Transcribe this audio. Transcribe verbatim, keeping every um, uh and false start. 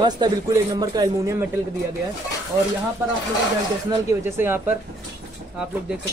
मस्त है, बिल्कुल एक नंबर का एल्युमिनियम मेटल का दिया गया है। और यहाँ पर आप लोगों को ग्रेविटेशनल की वजह से यहाँ पर आप लोग देख सकते।